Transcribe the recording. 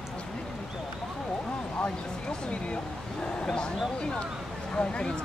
初めて見た。あ、そう？あ、私よく見るよ。でもあんな大きいの。